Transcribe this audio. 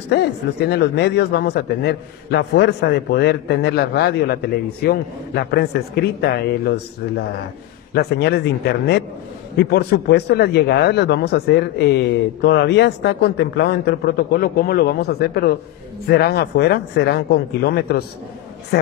Ustedes, los tienen los medios, vamos a tener la fuerza de poder tener la radio, la televisión, la prensa escrita, las señales de internet y por supuesto las llegadas las vamos a hacer, todavía está contemplado dentro del protocolo cómo lo vamos a hacer, pero serán afuera, serán con kilómetros.